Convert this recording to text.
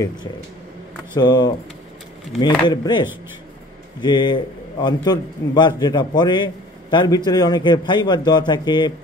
So মেয়েদের breast যে অন্তর্বাস যেটা পরে, তার ভিতরে অনেকের ফাইবার দেওয়া থাকে।